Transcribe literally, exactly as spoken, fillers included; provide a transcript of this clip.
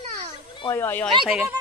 ওই ওই ওই হয়ে গেছে।